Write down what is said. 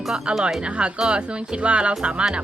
ก็อร่อยนะคะ ก็ซึ่งคิดว่าเราสามารถ